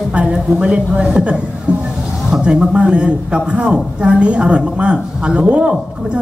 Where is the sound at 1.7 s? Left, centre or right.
Right.